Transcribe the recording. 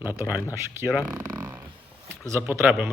Натуральна шкіра. За потреби ми